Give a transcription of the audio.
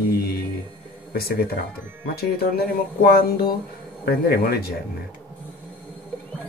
Queste vetrate. Ma ci ritorneremo quando prenderemo le gemme.